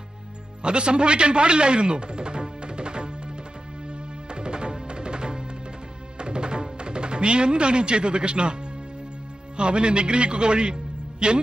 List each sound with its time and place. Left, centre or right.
0.6 s speech: right
3.8 s music: right
9.6 s a man's voice: right